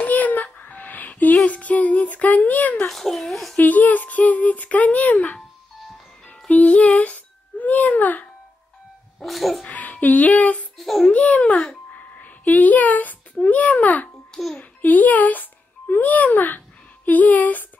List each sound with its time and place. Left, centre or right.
0.0 s child singing: left
2.0 s speech: left
2.9 s a child's voice: centre
3.5 s speech: left
6.5 s a child's voice: left
9.2 s a child's voice: centre
9.7 s speech: left
10.8 s a child's voice: centre
11.1 s a child's voice: left